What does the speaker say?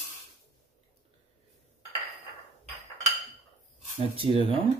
நச்சீரகம்.